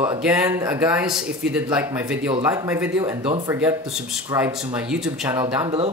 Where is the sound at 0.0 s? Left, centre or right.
Centre.